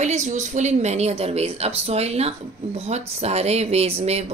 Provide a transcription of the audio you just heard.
Is useful in many other ways. अब soil ना बहुत सारे वेज में,